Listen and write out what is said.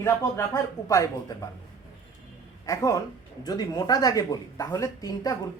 নিরাপদ রাখার উপায় বলতে পারবো। এখন যদি মোটা দাগে বলি তাহলে তিনটা।